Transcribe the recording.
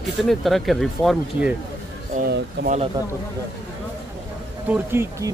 कितने तरह के रिफॉर्म किए कमाल अतातुर्क ने। तुर्की की।